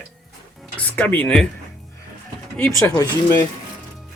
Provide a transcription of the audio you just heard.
Z kabiny i przechodzimy.